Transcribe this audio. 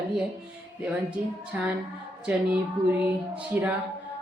आहे देवांची छान चणे, पुरी, शिरा.